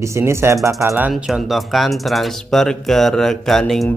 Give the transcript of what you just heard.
Di sini saya bakalan contohkan transfer ke rekening.